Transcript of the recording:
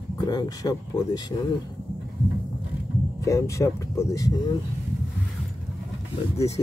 Crankshaft position, camshaft position, but this